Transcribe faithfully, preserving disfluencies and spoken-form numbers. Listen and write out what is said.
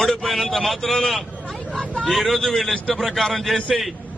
ఓడిపోయినంత మాత్రాన ఈ రోజు వీళ్ళ ఇష్ట ప్రకారం చేసి.